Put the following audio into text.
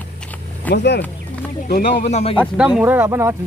Master, dona apa nama? Ada mura apa nama?